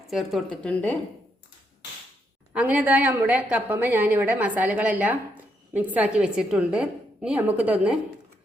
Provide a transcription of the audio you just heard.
ചേർത്ത് കൊടുത്തിട്ടുണ്ട്. അങ്ങനെ ഇതാ നമ്മുടെ കപ്പമ്മ ഞാനിവിടെ മസാലകളെല്ലാം മിക്സാക്കി വെച്ചിട്ടുണ്ട്. ഇനി നമുക്കിതൊന്ന്